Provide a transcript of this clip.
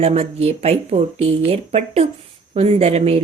ಮಧ್ಯೆ ಪೈಪೋಟಿ ಏರ್ಪಟ್ಟು ಒಂದರ ಮೇಲೆ.